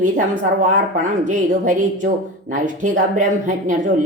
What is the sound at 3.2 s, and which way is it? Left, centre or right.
Speech, right.